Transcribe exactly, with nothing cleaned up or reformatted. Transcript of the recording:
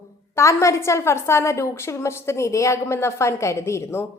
താൻ മരിച്ചാൽ ഫർസാന രൂക്ഷ വിമർശനത്തിന് ഇരയാകുമെന്ന് അഫാൻ കരുതിയിരുന്നു.